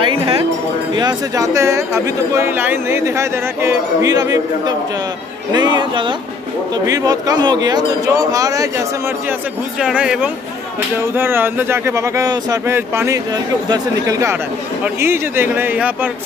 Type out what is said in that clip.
Line है, यहाँ से जाते हैं। अभी तो कोई लाइन नहीं दिखाई दे रहा कि भीड़ अभी मतलब नहीं है ज़्यादा, तो भीड़ बहुत कम हो गया। तो जो आ रहा है जैसे मर्जी ऐसे घुस जा रहा है एवं उधर अंदर जाके बाबा का सर पे पानी डाल के उधर से निकल के आ रहा है। और ये जो देख रहे हैं यहाँ पर।